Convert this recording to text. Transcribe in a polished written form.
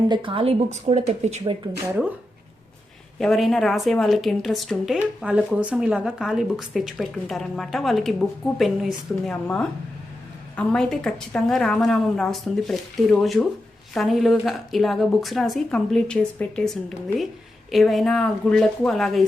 And ఖాళీ books కూడా తెప్పించి పెట్టుంటారు. ఎవరైనా రాసే వాళ్ళకి ఇంట్రెస్ట్ ఉంటే వాళ్ళ కోసం ఇలాగా ఖాళీ బుక్స్ తెచ్చిపెట్టుంటారనమాట. వాళ్ళకి బుక్కు పెన్ను ఇస్తుంది అమ్మ. అమ్మ అయితే ఖచ్చితంగా రామనామం రాస్తుంది ప్రతిరోజు. తను ఇలాగా బుక్స్ రాసి కంప్లీట్ చేసి పెట్టేసి ఉంటుంది. ఏవైనా గుళ్ళకు అలాగ.